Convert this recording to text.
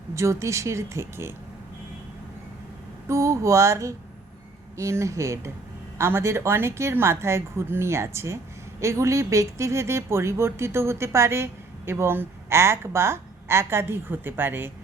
জ্যোতিষীর থেকে। To whirl in head. আমাদের অনেকের মাথায় ঘূর্ণি আছে। এগুলি ব্যক্তিভেদে পরিবর্তিত হতে পারে এবং এক বা একাধিক হতে পারে।